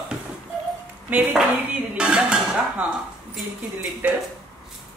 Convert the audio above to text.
Maybe దీనికి ఇది lid అనుకుంటా. దీనికి ఇది లిడ్.